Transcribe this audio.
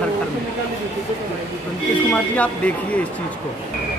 झारखंड में। तो नीतीश कुमार जी, आप देखिए इस चीज़ को।